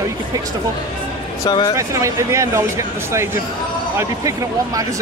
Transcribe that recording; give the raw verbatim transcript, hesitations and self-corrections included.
You could pick stuff up. So, uh, I mean, in the end, I was getting to the stage of I'd be picking up one magazine.